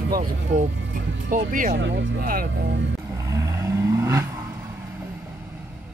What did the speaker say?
Bardzo poobijam, no ale to.